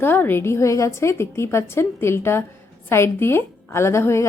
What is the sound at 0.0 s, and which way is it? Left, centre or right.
Speech, left.